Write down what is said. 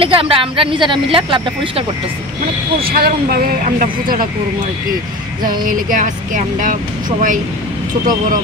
আমরা নিজেরা মিলে ক্লাবটা পরিষ্কার করতেছি। মানে খুব সাধারণভাবে আমরা পূজাটা করবো আর কি। এই লেগে আজকে আমরা সবাই ছোট বড়।